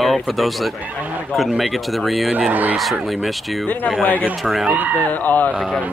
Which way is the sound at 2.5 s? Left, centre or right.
Right.